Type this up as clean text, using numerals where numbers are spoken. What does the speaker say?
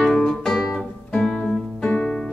(no speech)